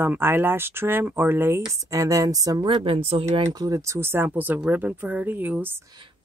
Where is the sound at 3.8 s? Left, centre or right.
Right.